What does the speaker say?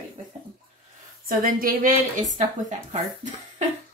With him. So then David is stuck with that card.